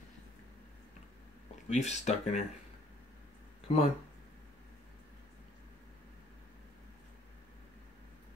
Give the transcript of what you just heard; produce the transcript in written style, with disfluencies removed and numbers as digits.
Leaf stuck in her. Come on.